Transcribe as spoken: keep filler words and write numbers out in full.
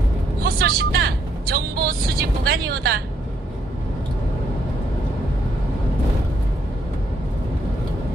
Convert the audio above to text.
호솔식당 정보 수집 구간이오다.